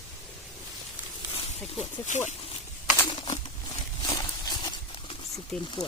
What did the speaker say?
ใส่ขวด ใส่ขวด สิเต็มขวด